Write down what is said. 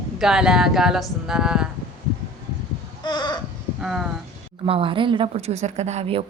గాలి వస్తుందా? మా వారు వెళ్ళేటప్పుడు చూసారు కదా, అవి.